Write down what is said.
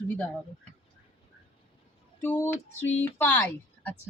সুবিধা হবে। 2, 3, 5। আচ্ছা।